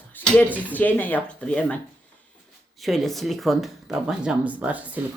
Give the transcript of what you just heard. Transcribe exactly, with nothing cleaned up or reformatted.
Gerçi şeyle yapıştırıyor hemen. Şöyle silikon tabancamız var. Silikon.